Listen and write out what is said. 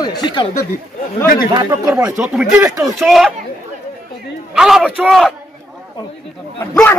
শিক্ষা দে দি। নাটক করবা আইছো, তুমি ডিরেক্টর হইছো? আলাপ হইছো?